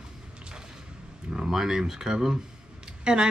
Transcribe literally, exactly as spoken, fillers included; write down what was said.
You know, my name's Kevin. And I'm